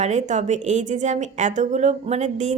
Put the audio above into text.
তবে এই যে আমি এতগুলো মানে দিন।